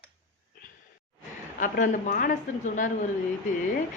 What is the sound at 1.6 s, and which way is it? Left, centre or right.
Speech, left.